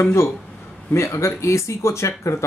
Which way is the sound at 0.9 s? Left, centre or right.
Left.